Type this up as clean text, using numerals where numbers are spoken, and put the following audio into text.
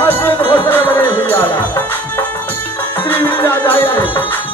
घोषणा बने हुయ్యాల శ్రీ విద్యాదాయిని.